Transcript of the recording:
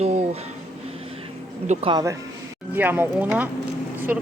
До кави. Andiamo una.